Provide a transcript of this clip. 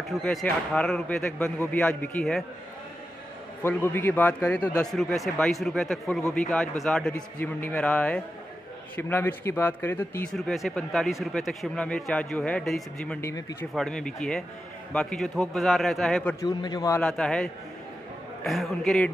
8 रुपये से 18 रुपये तक बंद गोभी आज बिकी है। फूल गोभी की बात करें तो 10 रुपये से 22 रुपये तक फूल गोभी का आज बाज़ार डरी सब्जी मंडी में रहा है। शिमला मिर्च की बात करें तो 30 रुपये से 45 रुपये तक शिमला मिर्च आज जो है डरी सब्जी मंडी में पीछे फड़ में बिकी है। बाकी जो थोक बाज़ार रहता है, परचून में जो माल आता है, उनके रेट।